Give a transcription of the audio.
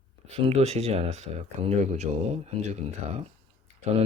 숨도 쉬지 않았어요. 병렬 구조, 현재 분사. 저는.